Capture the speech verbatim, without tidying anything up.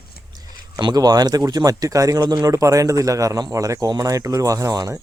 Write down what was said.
നമുക്ക് വാഹനത്തെക്കുറിച്ച് മറ്റ് കാര്യങ്ങളൊന്നും നിങ്ങളോട് പറയേണ്ടതില്ല, കാരണം വളരെ കോമൺ ആയിട്ടുള്ളൊരു വാഹനമാണ്.